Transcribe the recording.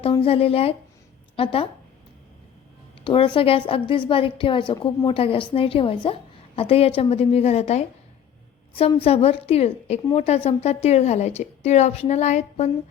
झालेले आहेत. आता थोडासा गॅस अगदीच बारीक ठेवायचा, खूप मोठा गॅस नाही ठेवायचा. आता याच्यामध्ये मी घालत आहे चमचाभर तीळ, एक मोठा चमचा तीळ घालायचे. तीळ ऑप्शनल आहेत पण.